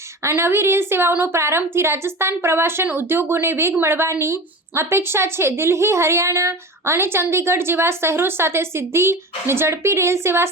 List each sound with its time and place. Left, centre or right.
0.3 s speech: right